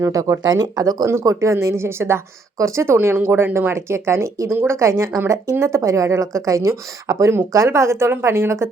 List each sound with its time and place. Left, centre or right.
0.0 s speech: right
1.0 s speech: right